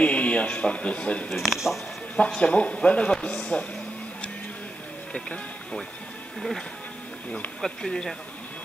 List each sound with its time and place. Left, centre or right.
0.0 s speech: left
1.3 s speech: centre
2.1 s speech: centre
5.1 s speech: centre
7.6 s speech: centre